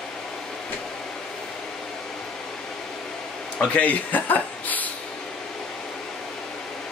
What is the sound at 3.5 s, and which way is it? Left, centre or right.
Speech, left.